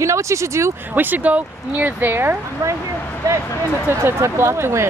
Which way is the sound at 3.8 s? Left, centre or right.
Right.